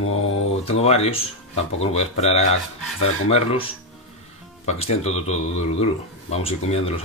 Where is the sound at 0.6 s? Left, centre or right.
Centre.